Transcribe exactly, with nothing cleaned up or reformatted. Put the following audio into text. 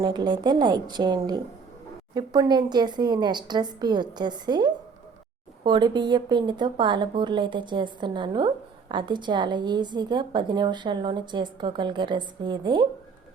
నచ్చినట్లయితే లైక్ చేయండి. ఇప్పుడు నేను చేసే ఈ నెక్స్ట్ రెసిపీ వచ్చేసి పొడి బియ్య పిండితో పాలబూరెలు అయితే చేస్తున్నాను. అది చాలా ఈజీగా పది నిమిషాల్లోనే చేసుకోగలిగే రెసిపీ ఇది.